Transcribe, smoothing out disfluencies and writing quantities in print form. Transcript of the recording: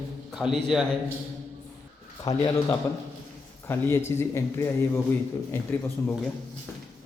खाली जे आहे, खाली आलो होतो आपण. खाली याची जी एंट्री आहे हे बघू, इथं एंट्रीपासून बघूया.